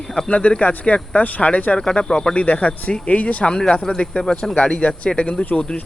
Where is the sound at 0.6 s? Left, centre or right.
Left.